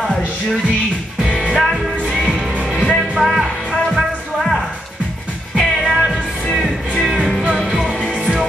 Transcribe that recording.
Je dis, la musique n'est pas un rince-doigt. Et là-dessus, tu peux compter sur